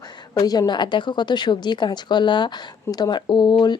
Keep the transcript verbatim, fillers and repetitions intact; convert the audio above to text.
ওই জন্য। আর দেখো কত সবজি, কাঁচকলা, তোমার ওল।